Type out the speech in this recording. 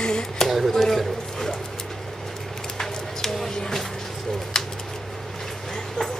ナイフでいける。そう。